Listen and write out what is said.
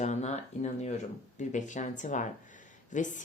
İnanıyorum. Bir beklenti var. Ve